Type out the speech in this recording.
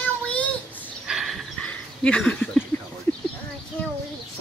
Can't reach. You Such a coward. I can't reach.